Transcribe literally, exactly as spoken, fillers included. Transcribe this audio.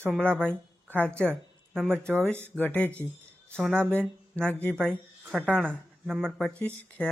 સોમલાભાઈ Khachar. Number ચોવીસ Gadhechi, સોનાબેન Nagjibhai Khatana. Number પચીસ.